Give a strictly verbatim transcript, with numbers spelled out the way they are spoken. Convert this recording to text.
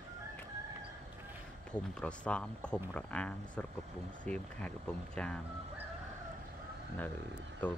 ភូមិប្រសំ ឃុំរអាង ស្រុកកំពង់សៀម ខេត្តកំពង់ចាម នៅទល់។